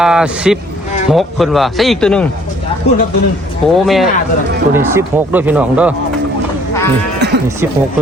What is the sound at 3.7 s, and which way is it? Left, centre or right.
Speech, centre.